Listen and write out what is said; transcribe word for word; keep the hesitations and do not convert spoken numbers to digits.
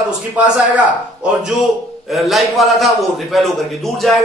उसके पास आएगा और जो लाइक वाला था वो रिपेल होकर के दूर जाएगा।